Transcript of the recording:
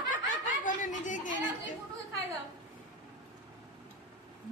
বলে নিজেই খেয়ে নিচ্ছে। খাই দাও।